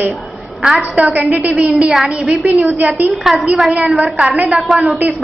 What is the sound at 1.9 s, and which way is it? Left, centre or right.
Speech, centre.